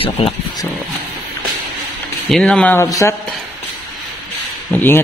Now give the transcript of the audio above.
O'clock. So, yun lang mga kabsat. Mag-ingat.